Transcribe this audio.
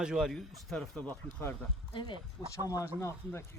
Ağacı var üst tarafta bak yukarıda. Evet. O çam ağacının altındaki.